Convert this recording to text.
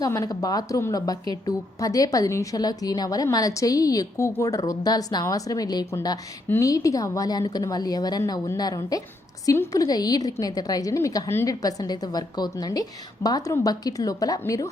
మనకు బాత్రూంలో బకెట్ 10 నిమిషాల్లో క్లీన్ అవ్వాలి, మన చెయ్యి ఎక్కువ కూడా రుద్దాల్సిన అవసరమే లేకుండా నీట్గా అవ్వాలి అనుకున్న వాళ్ళు ఎవరన్నా ఉన్నారంటే సింపుల్గా ఈ ట్రిక్ని అయితే ట్రై చేయండి. మీకు 100% అయితే వర్క్ అవుతుందండి. బాత్రూమ్ బకెట్ లోపల మీరు